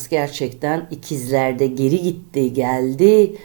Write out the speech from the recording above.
Gerçekten ikizlerde geri gitti geldi.